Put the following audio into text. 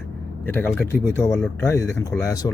এটা কালকে ট্রিপ হইতো ওভারলোডটা, এই যে দেখেন খোলা আছে।